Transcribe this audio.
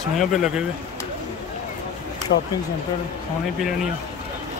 سوہنے پہ لگے ہوئے۔ شاپنگ سینٹر، کھانے پینے نیاں۔